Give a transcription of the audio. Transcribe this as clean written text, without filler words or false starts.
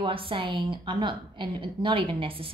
Are saying, I'm not, and not even necessarily.